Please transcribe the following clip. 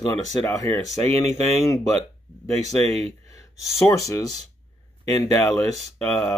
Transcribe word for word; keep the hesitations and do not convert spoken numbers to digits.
Going to sit out here and say anything, but they say sources in Dallas uh,